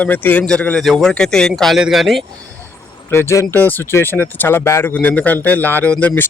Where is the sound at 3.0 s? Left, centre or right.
Centre.